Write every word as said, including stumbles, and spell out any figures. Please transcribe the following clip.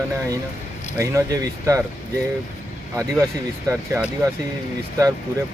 અને અહીંનો અહીંનો જે વિસ્તાર, જે આદિવાસી વિસ્તાર છે, આદિવાસી વિસ્તાર પૂરે.